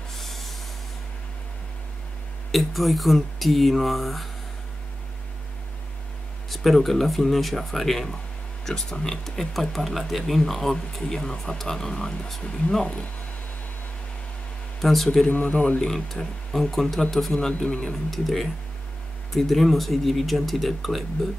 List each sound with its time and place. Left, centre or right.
0.1 s a sound: centre
2.5 s speech: centre
6.5 s speech: centre; by 13.0 s left
14.8 s speech: centre
15.2 s speech: left
15.8 s speech: centre
18.1 s speech: centre